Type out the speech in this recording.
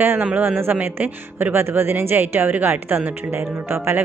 നമ്മൾ വന്ന സമയത്ത് ഒരു 10-15 ഐറ്റം അവർ കാട്ടി തന്നിട്ടുണ്ടായിരുന്നു കേട്ടോ. പല.